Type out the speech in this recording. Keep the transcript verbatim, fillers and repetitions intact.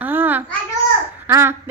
ആ ആ.